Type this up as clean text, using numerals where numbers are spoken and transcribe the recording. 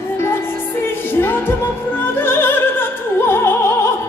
Si je te m'offre de toi.